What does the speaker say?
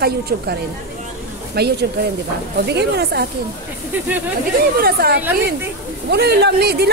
Naka-YouTube ka rin. May YouTube ka rin, di ba? O, bigay mo na sa akin. O, bigay mo na sa akin. Wala yung lami. Di.